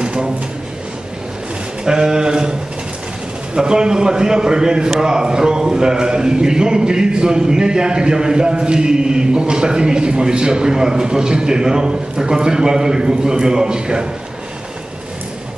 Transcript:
L'attuale normativa prevede fra l'altro il non utilizzo né neanche di ammendanti compostati misti, come diceva prima il dottor Centemero, per quanto riguarda l'agricoltura biologica.